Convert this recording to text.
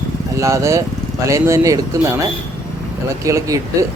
അല്ലാതെ വലയിൽ നിന്ന് തന്നെ എടുക്കുന്നതാണ്. ഇളക്കി ഇളക്കി ഇട്ട്.